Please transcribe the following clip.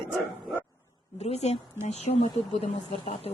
Друзі, на що ми тут будемо звертати